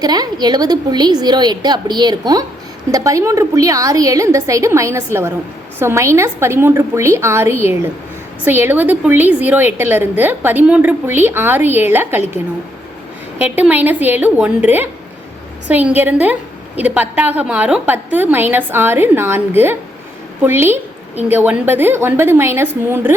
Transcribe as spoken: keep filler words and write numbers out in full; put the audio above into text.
இருக்கிற எழுபது புள்ளி ஜீரோ எட்டு அப்படியே இருக்கும். இந்த பதிமூன்று புள்ளி ஆறு ஏழு இந்த சைடு மைனஸில் வரும். ஸோ மைனஸ் பதிமூன்று புள்ளி ஆறு ஏழு. ஸோ எழுபது புள்ளி ஜீரோ எட்டுலேருந்து பதிமூன்று புள்ளி ஆறு ஏழை கழிக்கணும். எட்டு மைனஸ் ஏழு ஒன்று. ஸோ இங்கேருந்து இது பத்தாக மாறும். பத்து மைனஸ் ஆறு நான்கு. புள்ளி இங்கே ஒன்பது, ஒன்பது மைனஸ் மூன்று.